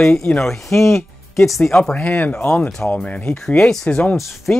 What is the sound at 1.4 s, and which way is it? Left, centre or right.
Speech, centre.